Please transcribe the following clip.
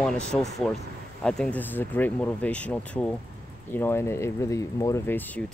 On and so forth. I think this is a great motivational tool, and it really motivates you.